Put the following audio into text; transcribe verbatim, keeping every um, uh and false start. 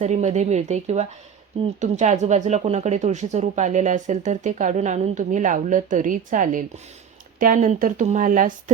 नर्सरीमध्ये मिळते किंवा तुमच्या आजूबाजूला कोणाकडे तुळशीचं रोप आलेलं असेल तर ते काढून आणून तुम्ही लावलं तरी चालेल. त्यानंतर तुम्हाला.